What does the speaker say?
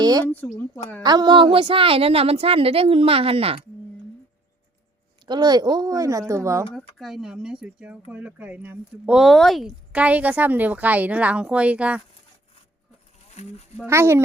มันสูงกว่า เอามอห้วยทรายนั่นน่ะ มันสั้นได้ขึ้นมาหั่นน่ะ ก็เลย โอ้ย เนาะตัวเบา ไก่น้ำเนี่ยสุเจ้า ค่อยละไก่น้ำสุ โอ้ย ไก่ก็ซ้ำเดียวไก่นั่นล่ะของค่อยก็ ให้เห็น